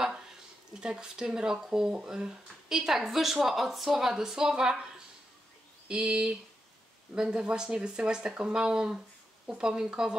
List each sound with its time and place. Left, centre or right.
0.7 s speech: centre
5.9 s speech: centre